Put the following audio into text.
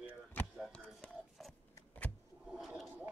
Is that true?